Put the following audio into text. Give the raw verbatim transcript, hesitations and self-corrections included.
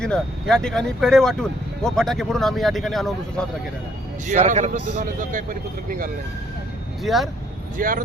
या ठिकाणी पेढे वाटून व फटाके फोडून आम्ही या ठिकाणी आनंदोत्सव साजरा केलेला आहे. जी आर रद्द झाल्याचं काही परिपत्रक निघालं नाही. जी आर जी आर.